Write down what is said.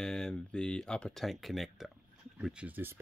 And the upper tank connector, which is this.